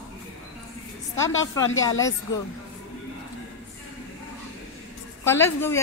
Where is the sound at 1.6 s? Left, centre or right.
Left.